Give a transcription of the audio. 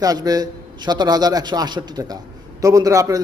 আসবে 17,168 টাকা। তো বন্ধুরা, আপনারা।